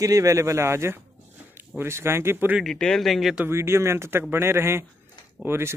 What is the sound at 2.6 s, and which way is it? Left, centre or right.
Speech, centre.